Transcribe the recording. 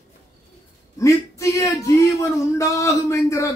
நித்திய ஜீவன் உண்டாகும் என்கிற.